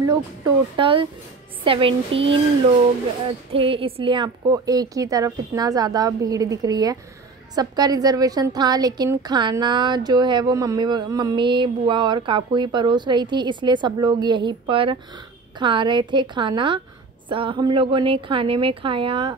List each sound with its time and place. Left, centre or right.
0.0 s a woman's voice: centre
3.5 s a woman's voice: right